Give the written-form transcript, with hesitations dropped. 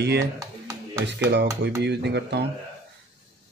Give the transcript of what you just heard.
है और इसके अलावा कोई भी यूज़ नहीं करता हूँ।